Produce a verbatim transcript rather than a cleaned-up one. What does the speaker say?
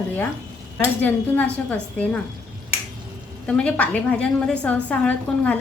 घालूया. हळद जंतुनाशक असते ना, तर म्हणजे पालेभाज्यांमध्ये सहसा हळद कोण घालत.